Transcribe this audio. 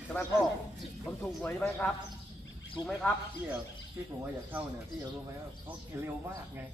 ใช่ไหมพ่อ ผมถูกหวยใช่ไหมครับ ถูกไหมครับ พี่ผมว่าอยากเข้าเนี่ยพี่อยากรู้ไหมว่าเขาเร็วมากไง